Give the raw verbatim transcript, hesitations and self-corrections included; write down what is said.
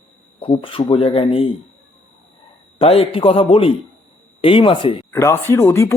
খুব শুভ জায়গায় নেই। তাই একটি কথা বলি, এই মাসে রাশির অধিপতি।